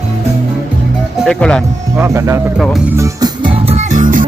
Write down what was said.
Ecoland. Oh, ganda na ito, oh.